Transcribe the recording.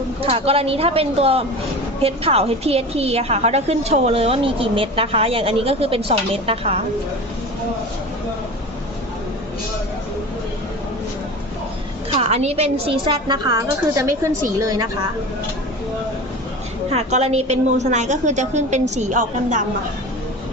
ค่ะ กรณีถ้าเป็นตัวเพชรเผา HPST อะค่ะเขาจะขึ้นโชว์เลยว่ามีกี่เม็ดนะคะ อย่างอันนี้ก็คือเป็น 2 เม็ดนะคะ ค่ะ อันนี้เป็น CZ นะคะ ก็คือจะไม่ขึ้นสีเลยนะคะ ค่ะ กรณีเป็น moissanite ก็คือจะขึ้นเป็นสีออกดำๆอะค่ะ